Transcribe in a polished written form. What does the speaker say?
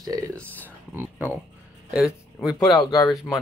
Days. No, we put out garbage Monday.